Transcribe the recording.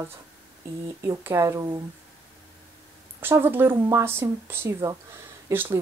E eu quero. Gostava de ler o máximo possível este livro.